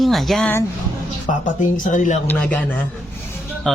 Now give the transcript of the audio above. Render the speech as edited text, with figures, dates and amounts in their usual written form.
Nga yan. Papatingin ko sa kanila kung nagana.